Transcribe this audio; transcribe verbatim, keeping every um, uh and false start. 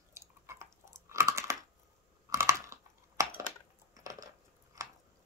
(no speech)